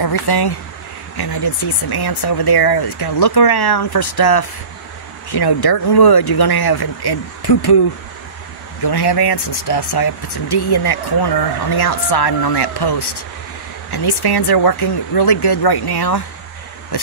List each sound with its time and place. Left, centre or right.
0.0 s speech: left
8.8 s speech: left